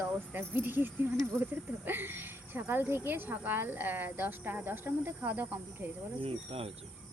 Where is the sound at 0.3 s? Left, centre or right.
Right.